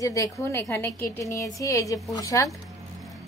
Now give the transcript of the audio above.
যে দেখুন এখানে কেটে নিয়েছি এই যে পুঁই শাক।